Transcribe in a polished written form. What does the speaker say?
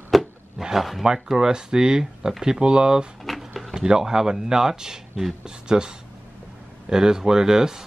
You have micro SD that people love. You don't have a notch. You just, it is what it is.